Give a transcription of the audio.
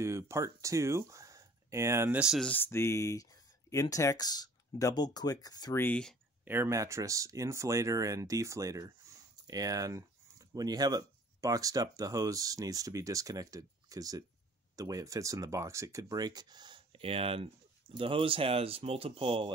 To part two, and this is the Intex DoubleQuick 3 air mattress inflator and deflator. And when you have it boxed up, the hose needs to be disconnected because the way it fits in the box, it could break. And the hose has multiple